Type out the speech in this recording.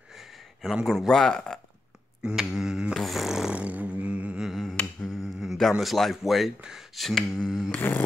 And I'm gonna ride down this life way.